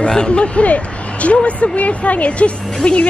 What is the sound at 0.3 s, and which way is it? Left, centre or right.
A woman's voice, left.